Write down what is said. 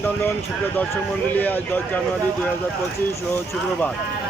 নন্দন সুপ্রিয় দর্শক মণ্ডলী, আজ 10 জানুয়ারি 2025 ও শুক্রবার।